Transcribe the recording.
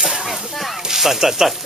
赞赞赞！